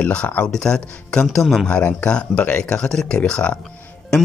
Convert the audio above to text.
ዘለኻ ዓውድታት ከምቶም መምሃራንካ በቒዕካ ክትርከብ ኢኻ።